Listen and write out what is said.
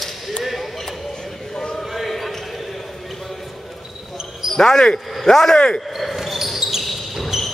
Dale, dale.